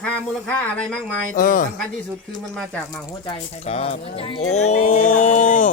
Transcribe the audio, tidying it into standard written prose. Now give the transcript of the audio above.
มูลค่าอะไรมากมายแต่สำคัญที่สุดคือมันมาจากหมากหัวใจไทย ครับผมโอ้